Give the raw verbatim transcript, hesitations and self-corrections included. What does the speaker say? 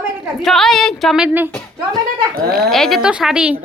চ- এই, এই, চমেট নে। এই যে তো শাড়ি।